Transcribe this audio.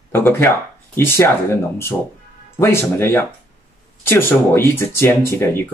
多个票，一下子就浓缩。为什么这样？就是我一直坚持的一个。